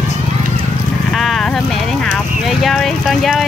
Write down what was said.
À, thôi mẹ đi học. Rồi vô đi, con vô đi.